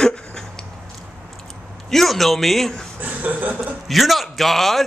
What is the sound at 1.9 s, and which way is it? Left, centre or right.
Speech, centre.